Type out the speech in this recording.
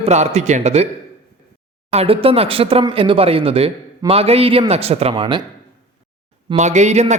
പ്രാർത്ഥിക്കേണ്ടത്. അടുത്ത നക്ഷത്രം എന്ന് പറയുന്നത് മകയിരം നക്ഷത്രമാണ്. മകയിരം.